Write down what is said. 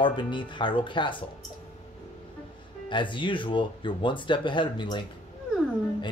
Beneath Hyrule Castle. As usual, you're one step ahead of me, Link. And